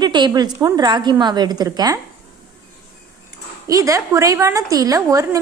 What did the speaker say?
Table spoon ragi மாவு எடுத்திருக்கேன். இதை குறைவான தீயில ஒரு